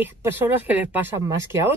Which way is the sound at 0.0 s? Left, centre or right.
Centre.